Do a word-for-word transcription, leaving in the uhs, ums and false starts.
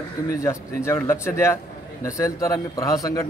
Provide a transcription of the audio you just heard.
तुम्ही जास्त त्यांच्याकडे लक्ष द्या, नसेल तर आम्ही प्रहार संघटना.